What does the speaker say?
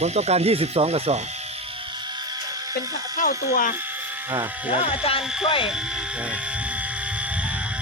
ผมต้องการ 22 กระสอบ เป็นเท่าตัว อ่า เดี๋ยวอาจารย์ช่วย อ่า